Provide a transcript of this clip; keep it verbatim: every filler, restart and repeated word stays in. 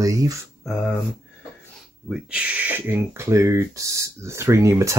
Sleeve, um, which includes the three new metallic.